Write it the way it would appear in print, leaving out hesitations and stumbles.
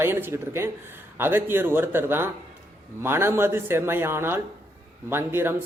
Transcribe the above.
பயணிச்சுக்கிட்டு இருக்கேன். அகத்தியர் ஒருத்தர் தான். மனமது செம்மையானால் மந்திரம்.